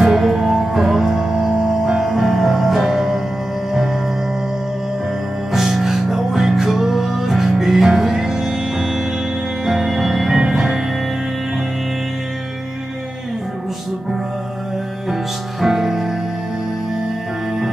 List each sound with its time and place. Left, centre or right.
0.0 s music: centre
5.5 s music: centre
15.6 s music: centre